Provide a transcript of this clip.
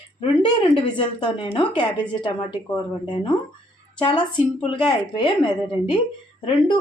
రెండే రెండు విజిల్తో నేను క్యాబేజీ టమాటీ కూర వండాను. చాలా సింపుల్గా అయిపోయే మెథడ్ అండి. రెండు.